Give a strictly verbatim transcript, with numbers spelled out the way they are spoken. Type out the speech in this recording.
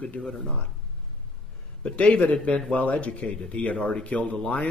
Could do it or not. But David had been well educated. He had already killed a lion.